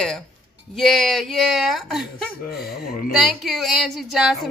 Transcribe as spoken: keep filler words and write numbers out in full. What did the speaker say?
Yeah, yeah. Yes, sir. I wanna know. Thank you, Angie Johnson.